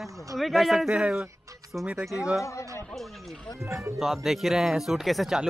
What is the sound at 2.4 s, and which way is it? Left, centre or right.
Speech, left.